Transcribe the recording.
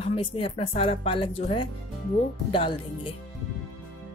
हम इसमें अपना सारा पालक जो है वो डाल देंगे।